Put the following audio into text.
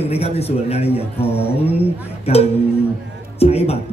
นะครับในส่วนรายละเอียดของ การ ใช้บัตร